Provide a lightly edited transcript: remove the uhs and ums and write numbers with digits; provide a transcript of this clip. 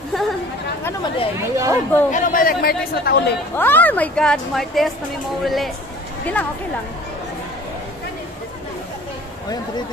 Ano ba di? Oh, go. Ano ba like Martes na tauli? Oh my God, Martes na may mauli. Okay lang, okay lang. Ayan, 3.